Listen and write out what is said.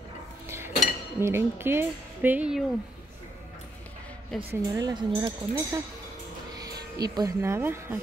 Miren qué bello. El señor y la señora coneja. Y pues nada.